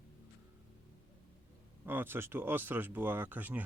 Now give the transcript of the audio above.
O, coś tu ostrość była jakaś nie.